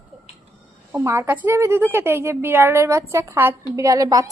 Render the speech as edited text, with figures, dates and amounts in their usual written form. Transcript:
ও মার কাছে যাবে দুধু খেতে। এই যে বিড়ালের বাচ্চা বিড়ালের বাচ্চা।